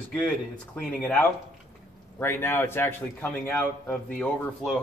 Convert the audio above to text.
Good, it's cleaning it out. Right now it's actually coming out of the overflow.